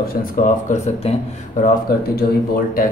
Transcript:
Options को of कर सकते हैं और ऑफ करते जो भी बोल्ड।